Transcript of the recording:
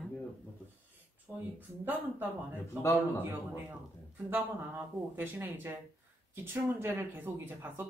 이게 맞죠? 저희 분담은 따로 안 네, 분담은 했던 걸로 기억은 안 했던 것 해요. 같아요. 네. 분담은 안 하고 대신에 이제 기출 문제를 계속 이제 봤었.